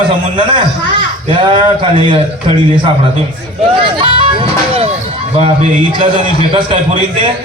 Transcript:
समोर ना त्या खाली थडीले सापडा तुम्ही. बापरे, इथला जणी फेकस काय पुरीन ते.